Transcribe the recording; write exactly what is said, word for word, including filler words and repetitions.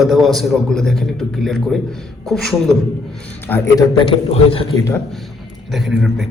দেওয়া আছে, রকগুলো দেখেন একটু ক্লিয়ার করে, খুব সুন্দর। আর এটার প্যাকেট হয়ে থাকে এটা, দেখেন এটার প্যাকেট।